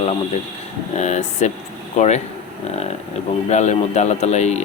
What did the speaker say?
আমাদের সেভ করে এবং বিড়ালের মধ্যে আল্লাহ তাআলা এই।